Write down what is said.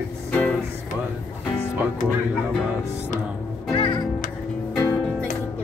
Спать спокойного сна.